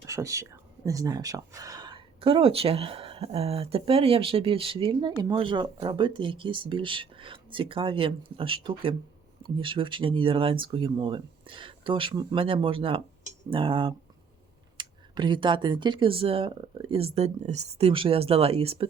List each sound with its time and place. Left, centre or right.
0.0 s speech: centre